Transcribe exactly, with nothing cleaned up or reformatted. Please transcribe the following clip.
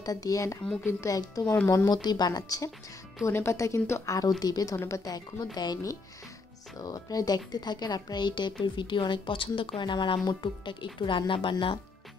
দিয়ে। অ্যান্ড আম্মু কিন্তু একদম আমার মন মতোই বানাচ্ছে। ধনেপাতা কিন্তু আরও দিবে, ধনেপাতা এখনও দেয়নি। সো আপনারা দেখতে থাকেন, আপনারা এই টাইপের ভিডিও অনেক পছন্দ করেন। আমার আম্মু টুকটাক একটু রান্না বান্না।